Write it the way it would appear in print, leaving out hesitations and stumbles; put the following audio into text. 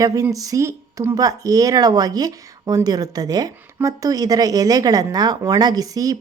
Vitamin C ತುಂಬ ಹೇರಳವಾಗಿ ಹೊಂದಿರುತ್ತದೆ ಮತ್ತು ಇದರ ಎಲೆಗಳನ್ನು ಒಣಗಿಸಿ.